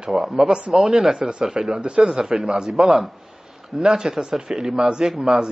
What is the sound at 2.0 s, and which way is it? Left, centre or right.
Speech, centre.